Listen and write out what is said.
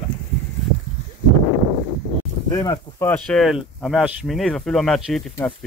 זה מהתקופה של המאה השמינית ואפילו המאה התשיעית לפני הספירה.